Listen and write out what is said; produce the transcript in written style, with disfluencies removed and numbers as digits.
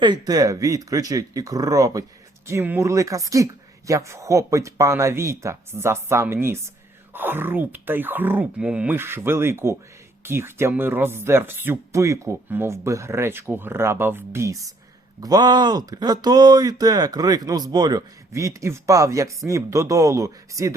Те, війт кричить і кропить. Втім, Мурлика скік, як вхопить пана війта за сам ніс. Хруп та й хруп, мов миш велику, кігтями роздер всю пику, мов би гречку грабав біс. Гвалт, рятуйте! Крикнув з болю. Війт і впав, як сніп додолу. Всі.